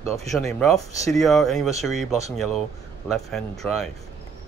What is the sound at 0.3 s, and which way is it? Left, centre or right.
Speech, centre.